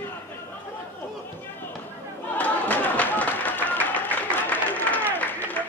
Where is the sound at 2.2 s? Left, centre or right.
Left.